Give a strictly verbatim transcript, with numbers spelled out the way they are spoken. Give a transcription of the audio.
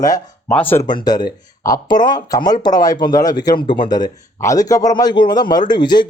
Master பண்ணிட்டாரு. அப்புறம் கமல் பட வாய்ப்பு வந்தாலும் விக்ரம் டூ பண்ணிட்டாரு. அதுக்கப்புறமா கூட வந்தால் மறுபடியும் விஜய்.